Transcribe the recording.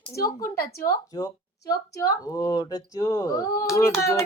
চোখ কোনটা? চোখ। চোখ। চোখ, চোখ। ও, ওটা চোখ। গুড। ওরে বাবা।